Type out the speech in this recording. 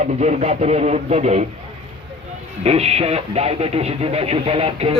দুর্গাপুরের উদ্যোগে বিশ্ব ডায়াবেটিস দিবস উপলক্ষে।